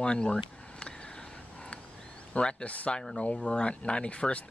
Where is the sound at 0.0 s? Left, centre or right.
Left.